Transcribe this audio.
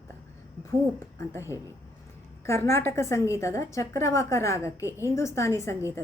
ಭೂಪ್ ಅಂತ ಹೇಳಿ. ಕರ್ನಾಟಕ ಸಂಗೀತದ ಚಕ್ರವಾಕ ರಾಗಕ್ಕೆ ಹಿಂದೂಸ್ತಾನಿ ಸಂಗೀತದ.